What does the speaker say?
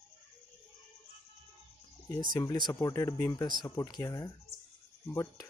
ये simply supported beam पे support किया गया है, बट।